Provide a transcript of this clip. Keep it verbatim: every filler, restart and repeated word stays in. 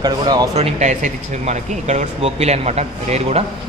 ఇక్కడ కూడా off roading tyres అయితే ఇచ్చారు మనకి. ఇక్కడ కూడా స్పోక్ వీల్ అనమాట రేర్ కూడా.